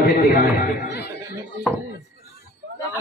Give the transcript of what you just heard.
फिर दिखाएं।